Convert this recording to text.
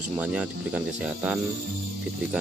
Semuanya diberikan kesehatan, diberikan.